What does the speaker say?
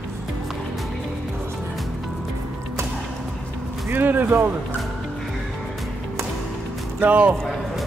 You do this all the time. No.